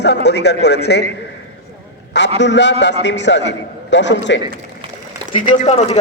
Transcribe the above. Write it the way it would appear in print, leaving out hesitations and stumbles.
স্থান অধিকার করেছে আব্দুল্লাহ তাসনিম সাজিদ, দশম শ্রেণী। তৃতীয় স্থান অধিকার।